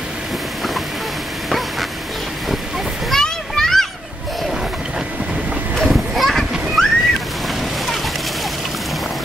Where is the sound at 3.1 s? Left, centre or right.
Centre.